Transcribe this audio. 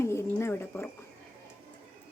எண்ணெய் விட போகிறோம்.